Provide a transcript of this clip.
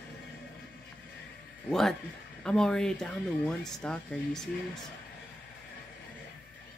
What? I'm already down to one stock. Are you serious?